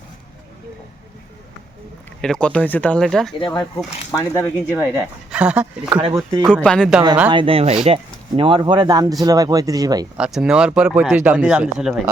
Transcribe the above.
এটা কত হয়েছে তাহলে এটা? এটা ভাই খুব পানির দামে কিনছি ভাই এটা। এটা 32.5। খুব পানির দামে না? পানির দামে ভাই। এটা নেওয়ার পরে দাম দিছিল ভাই 35 ভাই। আচ্ছা, নেওয়ার পরে 35 দাম দিছিল। দাম দিছিল ভাই।